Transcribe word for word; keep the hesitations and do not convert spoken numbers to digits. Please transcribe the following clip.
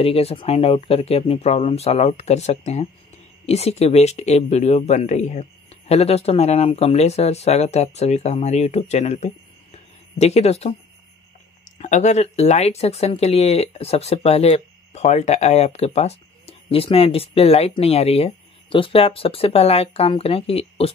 तरीके से find out करके अपनी problem solve out कर सकते हैं। इसी के बेस्ड एक वीडियो बन रही है। हेलो दोस्तों, मेरा नाम कमलेश है और स्वागत है आप सभी का हमारे यूट्यूब चैनल पे। देखिए दोस्तों, अगर लाइट सेक्शन के लिए सबसे पहले फॉल्ट आए आपके पास जिसमें डिस्प्ले लाइट नहीं आ रही है, तो उस पर आप सबसे पहला एक काम करें कि उस